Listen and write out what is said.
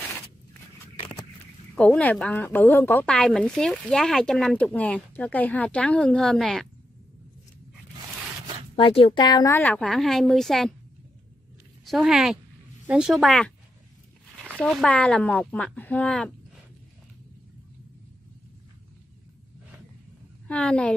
Củ này bằng bự hơn cổ tay mình xíu, giá 250.000 cho cây hoa trắng hương thơm này ạ. Và chiều cao nó là khoảng 20 cm. Số 2 đến số 3. Số 3 là một mặt hoa. Hoa này.